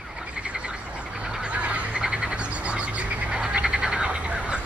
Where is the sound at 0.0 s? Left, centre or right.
Centre.